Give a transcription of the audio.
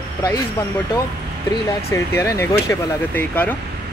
Price ಬಂದ್ಬಿಟ್ಟು 3 ಲ್ಯಾಕ್ಸ್ ಹೇಳ್ತಿದ್ದಾರೆ, negotiable ಆಗುತ್ತೆ ಈ ಕಾರು.